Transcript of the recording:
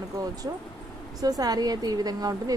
అనుకోవచ్చు. సో శారీ అయితే ఈ విధంగా ఉంటుంది.